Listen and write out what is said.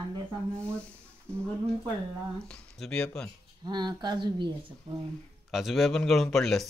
आंब्याचा मोत गळून पडला. काजू बिया पण. हा, काजू बियाचं पण. काजू बिया पण गळून पडल्या.